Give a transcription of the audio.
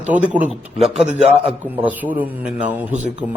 ഓതിക്കൊടുത്തു. ലഖദ് ജാഅക്കും റസൂലും മിൻ അൻഫുസിക്കും.